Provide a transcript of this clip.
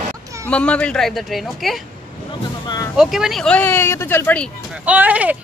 Mamma will drive the train, okay? Okay बनी। ओए ये तो चल पड़ी। ओए।